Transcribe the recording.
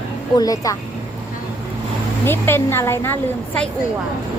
อุ่นเลยจ้ะ นี่เป็นอะไรนะลืมไส้อั่ว